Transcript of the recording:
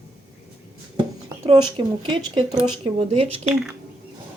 Трошки мукички, трошки водички.